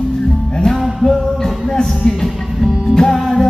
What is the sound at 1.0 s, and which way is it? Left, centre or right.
Music, centre.